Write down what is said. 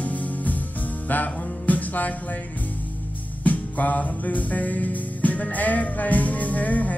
That one looks like Lady Guadalupe with an airplane in her hand.